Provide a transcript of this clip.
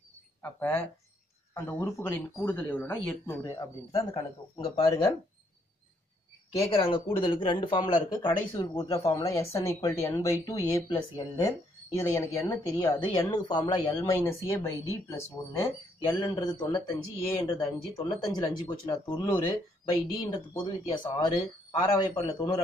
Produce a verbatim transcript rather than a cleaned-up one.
அப்போ அந்த உறுப்புகளின் கூடுதல் எவ்வளோனா எட்நூறு அப்படின்றது அந்த கணக்கு. இங்கே பாருங்க, கேட்குறாங்க கூடுதலுக்கு ரெண்டு ஃபார்முலா இருக்குது. கடைசி உறுப்பு கொடுக்குற formula S N equal to N by two A plus L. இதில் எனக்கு என்ன தெரியாது. என்னுக்கு formula L minus A by D plus ஒன்று. எல்ன்றது தொண்ணூத்தஞ்சு, ஏன்றது அஞ்சு, தொண்ணூத்தஞ்சில் அஞ்சு போச்சுன்னா தொண்ணூறு, பை டின்றது பொது வித்தியாசம் ஆறு, ஆறாவது பாடல தொண்ணூறு.